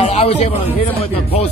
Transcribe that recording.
I was able to hit him with a post.